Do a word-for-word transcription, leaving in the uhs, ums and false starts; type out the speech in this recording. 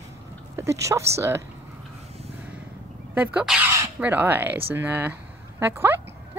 But the choughs are, they've got red eyes and they're, they're quite,